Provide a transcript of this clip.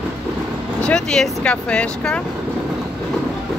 Еще тут есть кафешка.